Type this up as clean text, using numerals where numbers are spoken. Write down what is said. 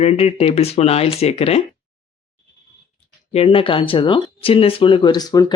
2 table spoon oil சேர்க்குறேன். எண்ணெய் காய்ச்சதும் சின்ன ஸ்பூனுக்கு ஒரு ஸ்பூன்.